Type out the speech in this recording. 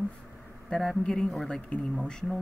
that I'm getting, or like an emotional